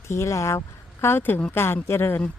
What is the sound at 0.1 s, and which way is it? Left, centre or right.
Speech, left.